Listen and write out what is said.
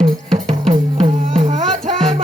छै।